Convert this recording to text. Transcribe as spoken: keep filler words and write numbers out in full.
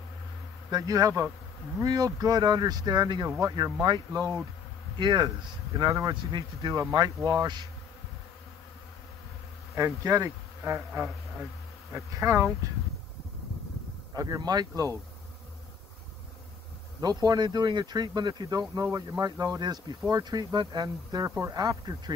That you have a real good understanding of what your mite load is. In other words, you need to do a mite wash and get a, a, a, a count of your mite load. No point in doing a treatment if you don't know what your mite load is before treatment and therefore after treatment.